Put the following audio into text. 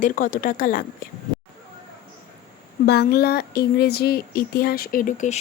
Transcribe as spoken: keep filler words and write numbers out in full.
কত টাকা লাগবে। বাংলা, ইংরেজি, ইতিহাস, এডুকেশন।